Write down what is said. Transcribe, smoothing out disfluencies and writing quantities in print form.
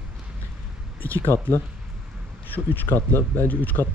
İki katlı. Şu üç katlı. Bence üç kat.